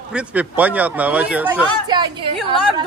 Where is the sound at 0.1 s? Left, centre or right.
Centre.